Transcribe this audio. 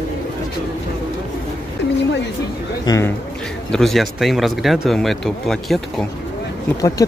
Минимализм. Друзья, стоим, разглядываем эту плакетку. Ну, плакетку.